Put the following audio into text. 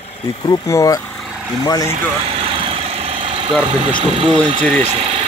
И крупного, и маленького карпика, чтобы было интереснее.